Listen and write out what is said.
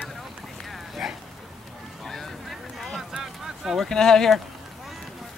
Working ahead here.